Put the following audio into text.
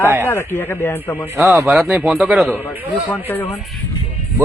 આયા. રખી કે બેન તમને. હા, ભરતને ફોન તો કર્યો હતો. મેં ફોન કર્યો હન.